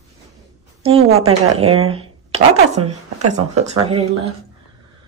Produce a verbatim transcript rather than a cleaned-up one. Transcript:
Let me walk back out here. Oh, I got some, I got some hooks right here left.